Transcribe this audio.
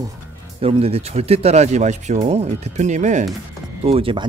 여러분들 절대 따라하지 마십시오. 이 대표님은 또 이제.